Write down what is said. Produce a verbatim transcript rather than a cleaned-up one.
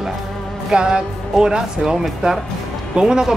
Cada hora se va a humectar con una